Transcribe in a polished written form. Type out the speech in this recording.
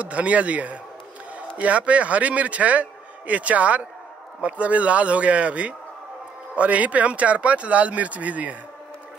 धनिया लिए हैं। यहाँ पे हरी मिर्च है ये 4, मतलब ये लाल हो गया है अभी। और यहीं पे हम 4-5 लाल मिर्च भी लिए हैं।